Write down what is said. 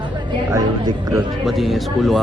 આયુર્વેદિક બધી સ્કૂલો.